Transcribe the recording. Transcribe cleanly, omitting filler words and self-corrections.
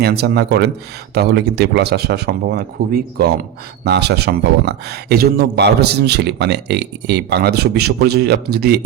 Answer না করেন তাহলে কিন্তু এ প্লাস আসার সম্ভাবনা খুবই কম, না আসার সম্ভাবনা। এই জন্য 12টা সৃজনশীলই, মানে এই বাংলাদেশ ও বিশ্ব পরিচয় আপনি যদি